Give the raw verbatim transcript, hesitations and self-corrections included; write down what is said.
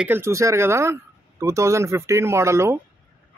Vehicle చూశారు కదా, two thousand fifteen model.